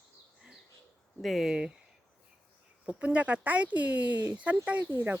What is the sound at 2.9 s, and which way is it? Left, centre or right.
Speech, centre.